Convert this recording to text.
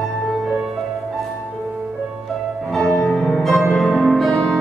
(no speech)